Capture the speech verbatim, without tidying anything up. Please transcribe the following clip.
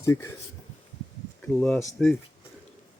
Класний.